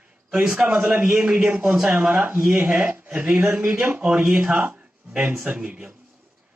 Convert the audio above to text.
तो इसका मतलब ये मीडियम कौन सा है हमारा, ये है रेयरर मीडियम और ये था डेंसर मीडियम।